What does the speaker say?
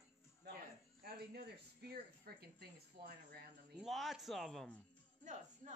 No. Yeah, I mean, no, there's spirit freaking things flying around them. Lots of them. No, it's not.